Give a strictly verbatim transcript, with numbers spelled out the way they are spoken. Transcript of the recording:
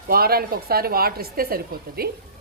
వారానికి ఒకసారి వాటర్ ఇస్తే సరిపోతుంది.